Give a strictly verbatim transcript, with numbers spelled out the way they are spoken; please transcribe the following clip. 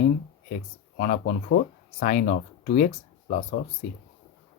X one upon four sine of two x plus of c.